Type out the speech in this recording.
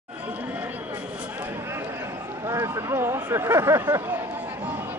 Ouais, c'est bon, hein.